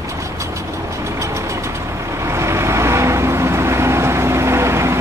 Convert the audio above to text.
(no speech)